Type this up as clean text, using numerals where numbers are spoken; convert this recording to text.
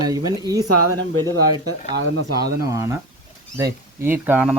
ഇവൻ ഈ സാധനം വലുതായിട്ട് ആകുന്ന സാധനമാണ് ദേ ഈ കാണുന്ന.